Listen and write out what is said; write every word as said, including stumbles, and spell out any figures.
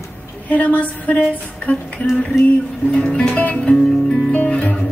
Era más fresca que el río.